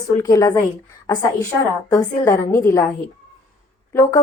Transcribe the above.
वसूल केला जाईल, असा इशारा तहसीलदारांनी दिला आहे. लोक.